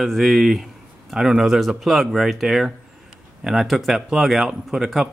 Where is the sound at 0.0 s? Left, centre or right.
Centre.